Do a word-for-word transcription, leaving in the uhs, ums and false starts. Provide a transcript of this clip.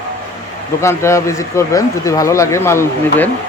দোকানটা ভিজিট করবেন, যদি ভালো লাগে মাল নেবেন।